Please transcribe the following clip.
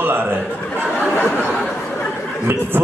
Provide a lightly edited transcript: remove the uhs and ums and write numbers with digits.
Flaret. Mit.